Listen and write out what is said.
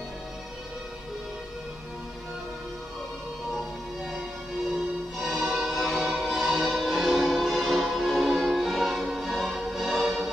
(no speech)